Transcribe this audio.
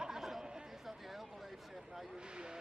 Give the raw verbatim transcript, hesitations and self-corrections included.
Het is dat, het is dat hij heel beleefd zegt naar jullie.